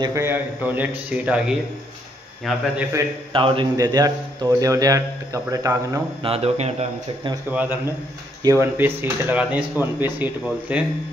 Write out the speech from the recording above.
देखो ये toilet seat आ गई। यहाँ पे देखो ये टावरिंग दे दिया, तौलिया वोलिया कपड़े टांगना हो नहा धो के यहाँ टांग सकते हैं। उसके बाद हमने ये one piece seat लगा दी, इसको one piece seat बोलते हैं।